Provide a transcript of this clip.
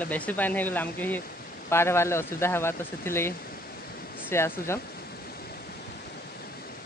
ବେଶୀ ପାଏନ୍ ହେଇଗଲେ ଆମକେ ହିଁ ପାର୍ ହେବାର୍ ଲାଗି ଅସୁବିଧା ହେବା, ତ ସେଥିର୍ଲାଗି ସେ ଆସୁଛନ୍।